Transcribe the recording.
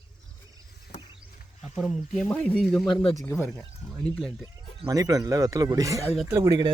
அப்புறம் முக்கியமாக இது மாதிரி இருந்தாச்சு. இங்கே பாருங்க, மணி பிளான்ட்டு. மணி பிளான்ட்ல வெத்தலை கொடி. அது வெத்தலை கொடி கிடையாது.